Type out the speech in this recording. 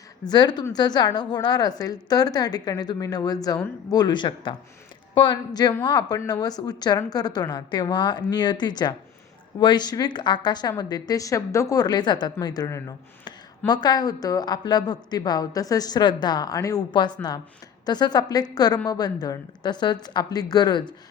जर तुमचं जाणं होणार असेल तर त्या ठिकाणी तुम्ही नवस जाऊन बोलू शकता. पण जेव्हा आपण नवस उच्चारण करतो ना, तेव्हा नियतीच्या वैश्विक आकाशामध्ये ते शब्द कोरले जातात मैत्रिणींनो. मग काय होतं, आपला भक्तिभाव तसंच श्रद्धा आणि उपासना तसंच आपले कर्मबंधन तसंच आपली गरज.